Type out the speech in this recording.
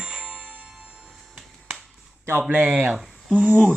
จบแล้วอู้